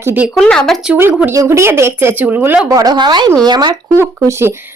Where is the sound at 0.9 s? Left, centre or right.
Right.